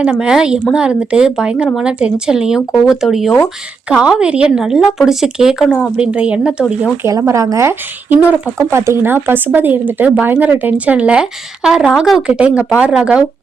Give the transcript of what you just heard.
நம்ம யமுனா இருந்துட்டு பயங்கரமான டென்ஷன்லையும் கோவத்தோடையும் காவேரியை நல்லா பிடிச்சி கேட்கணும் அப்படின்ற எண்ணத்தோடையும் கிளம்புறாங்க. இன்னொரு பக்கம் பார்த்தீங்கன்னா பசுபதி இருந்துட்டு பயங்கர டென்ஷனில் ராகவ் கிட்ட, இங்கே பார் ராகவ்,